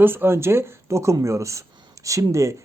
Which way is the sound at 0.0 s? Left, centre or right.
Right.